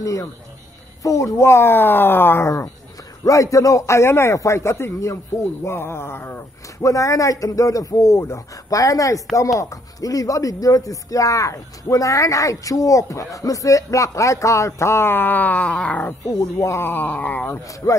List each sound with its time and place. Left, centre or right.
0.0 s a man's voice: left
3.3 s a man's voice: left
6.8 s speech: left; by 16.1 s centre
16.3 s speech: left
17.5 s a man's voice: left